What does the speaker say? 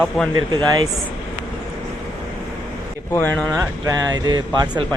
Shop வந்திருக்கு guys. எப்போ வேணும்னா இது பார்சல்.